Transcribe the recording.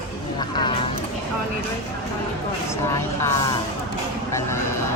นี่นะคะ เอาอันนี้ด้วยเอาอันนี้ก่อน ใช่ค่ะไปเลย